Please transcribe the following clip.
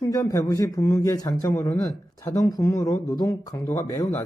충전 배부식 분무기의 장점으로는 자동 분무로 노동 강도가 매우